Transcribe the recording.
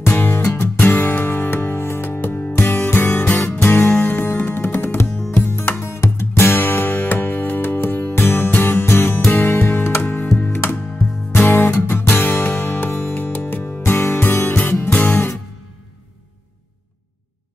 (no speech)